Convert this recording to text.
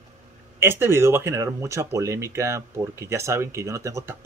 Este video va a generar mucha polémica porque ya saben que yo no tengo.